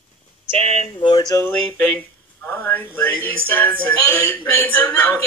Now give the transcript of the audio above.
10 lords a leaping. 9 ladies dancing, 8 maids a milking.